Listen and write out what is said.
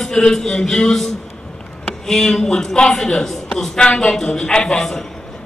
Spirit imbues him with confidence to stand up to the adversary.